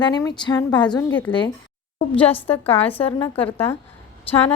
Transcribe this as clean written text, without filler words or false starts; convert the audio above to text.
मी छान भाजून घेतले. खूप जास्त काळसर न करता छान.